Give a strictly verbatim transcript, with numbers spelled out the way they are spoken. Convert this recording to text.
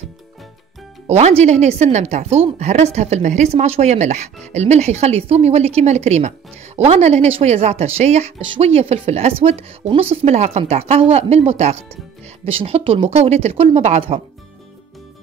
وعندي لهنا سنة متاع ثوم هرستها في المهريس مع شوية ملح، الملح يخلي الثوم يولي كيما الكريمة. وعندنا لهنا شوية زعتر شايح، شوية فلفل أسود، ونصف ملعقة متاع قهوة من الموتارد باش نحطوا المكونات الكل مع بعضهم.